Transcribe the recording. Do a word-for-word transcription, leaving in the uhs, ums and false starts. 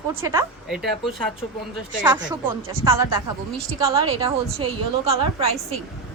পড়ছে এটা? এটা আপু সাতশো পঞ্চাশ টাকা। সাতশো পঞ্চাশ। কালার দেখাবো, মিষ্টি কালার, এটা হচ্ছে yellow colour, pricing.